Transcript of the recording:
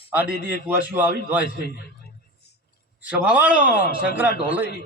આ દીદી એક વાસ્યું આવી જાય છે. સભાવાળો શંકરા ઢોલઈ.